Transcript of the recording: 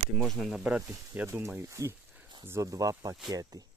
Можна набрати, я думаю, і зо два пакети.